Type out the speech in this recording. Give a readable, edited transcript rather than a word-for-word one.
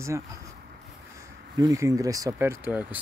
L'unico ingresso aperto è questo.